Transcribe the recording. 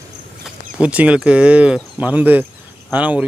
பூச்சிங்களுக்கு மருந்து அதெல்லாம் ஒரு.